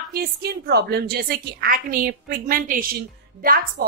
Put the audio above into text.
आपके skin problem जैसे कि acne, pigmentation, dark.